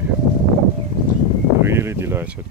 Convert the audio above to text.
Really delighted.